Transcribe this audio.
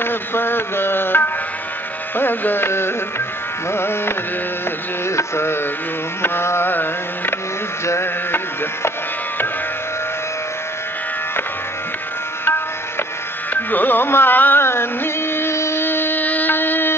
पग पग म रे रे स गुमानी जग गुमानी।